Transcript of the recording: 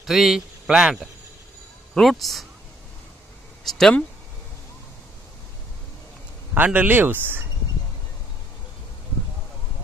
Tree, plant, roots, stem and leaves.